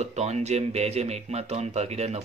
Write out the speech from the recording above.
3:2:1માં 3 ભાગીદાર.